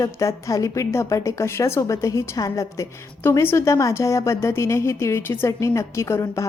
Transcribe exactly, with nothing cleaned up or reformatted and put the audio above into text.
शकतात, थालीपीठ धपाटे कशासोबतही छान लागते. तुम्ही सुद्धा माझ्या या पद्धतीने ही तिळीची चटणी नक्की करून पहा.